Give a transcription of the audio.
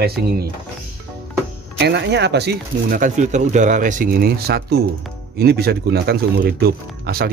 Racing ini. Enaknya apa sih menggunakan filter udara racing ini? Satu, ini bisa digunakan seumur hidup asal.